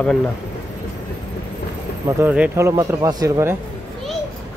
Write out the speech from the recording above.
পাবেন না। মাত্র রেট হলো মাত্র 5 ইউরো করে।